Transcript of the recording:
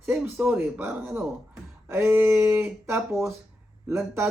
Same story, parang ano. Eh, tapos, lantad.